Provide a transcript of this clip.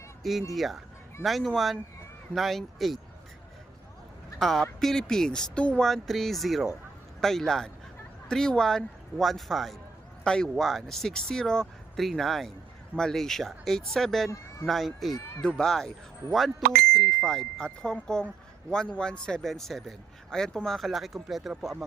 India 9198, Philippines 2130, Thailand 3115, Taiwan 6039, Malaysia 8798, Dubai 1235 at Hong Kong 1177. Ayan po mga kalaki, kompleto na po ang mga